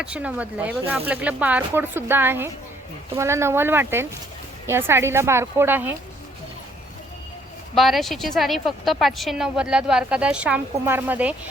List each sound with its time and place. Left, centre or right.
0.0 s a woman's voice: centre
7.8 s a woman's voice: centre